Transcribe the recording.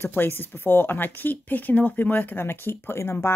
Places before, and I keep picking them up in work and then I keep putting them back.